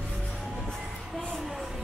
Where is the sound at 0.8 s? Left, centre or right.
Centre.